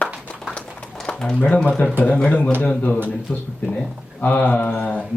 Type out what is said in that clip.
ನಾನು ಮೇಡಮ್ ಮಾತಾಡ್ತಾರೆ. ಮೇಡಮ್ ಒಂದೇ ಒಂದು ನೆನಪಿಸ್ಬಿಡ್ತೀನಿ.